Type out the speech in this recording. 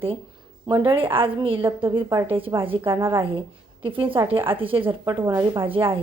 मंडळी, आज मी लथपथीत बटाट्याची भाजी करणार आहे. टिफिनसाठी अतिशय झटपट होणारी भाजी आहे.